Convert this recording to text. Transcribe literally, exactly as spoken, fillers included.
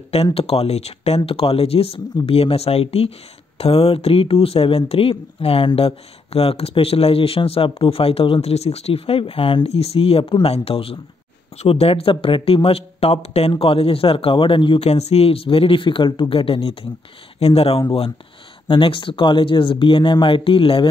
tenth college. tenth college is B M S I T, third three two seven three, and uh, uh, specializations up to five thousand three hundred sixty-five and E C E up to nine thousand. So that's the pretty much top ten colleges are covered, and you can see it's very difficult to get anything in the round one. The next college is B N M I T, eleven.